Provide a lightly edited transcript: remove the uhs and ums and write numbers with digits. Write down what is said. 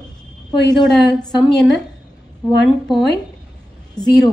இப்போ இதோட சம் என்ன? 1.0.